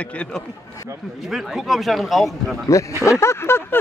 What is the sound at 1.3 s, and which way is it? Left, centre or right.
A man's voice, centre.